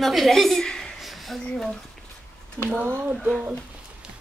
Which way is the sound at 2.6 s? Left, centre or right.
Centre.